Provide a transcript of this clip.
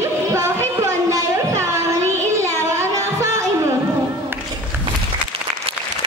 فأحب أن لا يرفع عملي إلا وأنا صائم.